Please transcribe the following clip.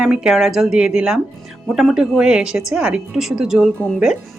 আমি কেওড়া জল দিয়ে দিলাম। মোটামুটি হয়ে এসেছে, আর একটু শুধু জল কমবে।